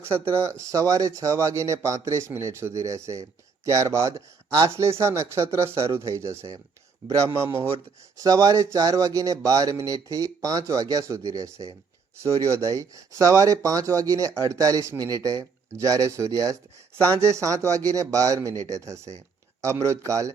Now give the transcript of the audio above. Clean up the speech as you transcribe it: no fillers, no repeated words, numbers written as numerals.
નક્ષત્ર સવારે 6:35 સુધી રહેશે. ત્યારબાદ આશ્લેષા નક્ષત્ર શરૂ થઈ જશે. બ્રહ્મ મુહૂર્ત સવારે 4:12થી 5 વાગ્યા સુધી રહેશે. સૂર્યોદય સવારે 5:48, જ્યારે સૂર્યાસ્ત સાંજે 7:12 થશે. અમૃતકાલ.